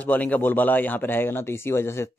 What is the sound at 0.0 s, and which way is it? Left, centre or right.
A man's voice, centre.